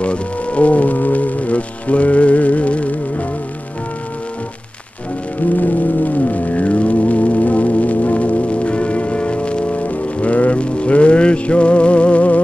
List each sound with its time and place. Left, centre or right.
0.0 s music: left
5.6 s music: left